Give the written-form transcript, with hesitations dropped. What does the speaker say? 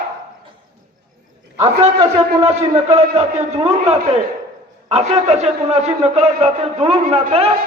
असे कसे कुणाशी नकळत जाते जुळून नाते, असे कसे कुणाशी नकळत जाते जुळून नाते।